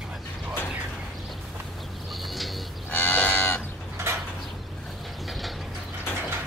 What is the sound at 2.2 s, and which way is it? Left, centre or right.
Bird, centre.